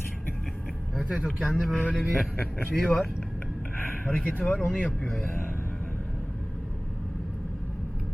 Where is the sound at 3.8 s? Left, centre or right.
Left.